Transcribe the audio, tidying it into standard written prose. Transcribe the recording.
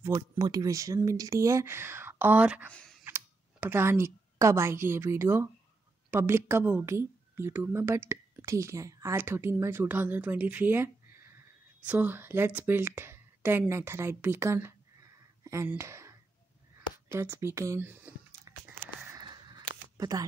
वो मोटिवेशन मिलती है। और पता नहीं कब आएगी ये वीडियो, पब्लिक कब होगी यूट्यूब में, बट ठीक है, आज 13 मई 2023 है। So let's build 10 netherite beacon and let's begin. पता।